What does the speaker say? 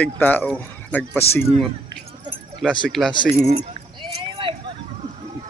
Tao nagpasingot. Klase-klaseng.